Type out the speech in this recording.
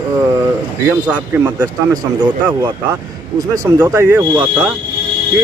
DM साहब की मध्यस्थता में समझौता हुआ था, उसमें समझौता ये हुआ था कि